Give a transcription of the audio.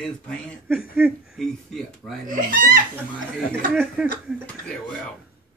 His pants, he shit right on the top of my head. I said, well.